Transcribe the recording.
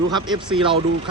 ดูครับ FC เราดู